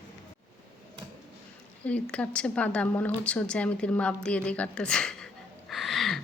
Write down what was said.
রিত কাটছে বাদাম, মনে হচ্ছে ও জ্যামিতির মাপ দিয়ে দিয়ে কাটতেছে।